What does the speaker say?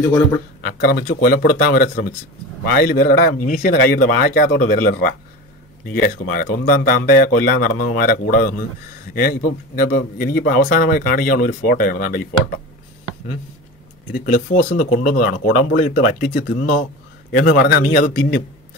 ആക്രമിച്ച് കൊലപ്പെടുത്താൻ വരെ ശ്രമിച്ച്. വായിൽ വിരലടാ, മീശേന്ന് കൈയെടുത്ത് വായിക്കാത്തോട്ട് വിരലിടറാ നികേഷ് കുമാരെ. സ്വന്തം തന്തയെ കൊല്ലാൻ നടന്നവന്മാരെ കൂടെ നിന്ന്. ഇപ്പം എനിക്കിപ്പോൾ അവസാനമായി കാണിക്കാനുള്ള ഒരു ഫോട്ടോയാണ് അതാണ്ട് ഈ ഫോട്ടോ. ഇത് ക്ലിഫ് ഹൗസിൽ നിന്ന് കൊണ്ടുവന്നതാണ്. കൊടംപുളി ഇട്ട് വറ്റിച്ച് തിന്നോ എന്ന് പറഞ്ഞാൽ നീ അത് തിന്നും.